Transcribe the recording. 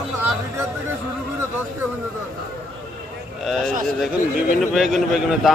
80 টাকা থেকে শুরু করে 10 টাকা পর্যন্ত। এই যে দেখুন, বিভিন্ন বেগুনের দাম।